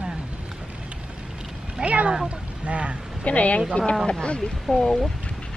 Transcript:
Bẻ ra luôn cô. Nè. Cái này ăn chị chắc thịt nó bị khô quá.